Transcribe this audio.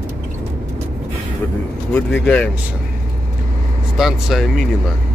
Выдвигаемся. Станция Минина.